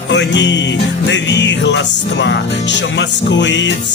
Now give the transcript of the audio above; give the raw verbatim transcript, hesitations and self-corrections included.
О ні, невігластва, що маскується.